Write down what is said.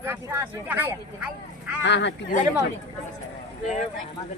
हा हा, ती.